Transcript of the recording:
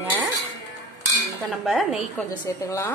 இப்போ நம்ம நெய் கொஞ்சம் சேர்த்துக்கலாம்.